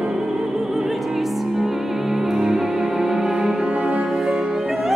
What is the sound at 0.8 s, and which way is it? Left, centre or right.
Opera, centre.